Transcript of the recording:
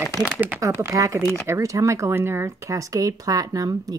I pick up a pack of these every time I go in there. Cascade Platinum. You